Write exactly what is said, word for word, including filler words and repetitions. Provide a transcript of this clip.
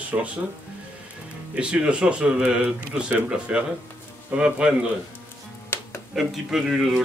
Sauce. Et c'est une sauce euh, toute simple à faire. On va prendre un petit peu d'huile d'olive.